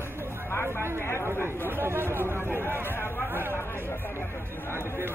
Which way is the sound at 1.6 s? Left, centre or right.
Right.